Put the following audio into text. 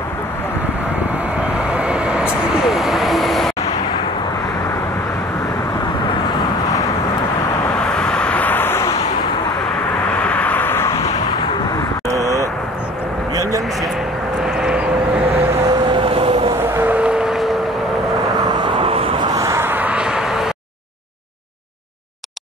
娘娘。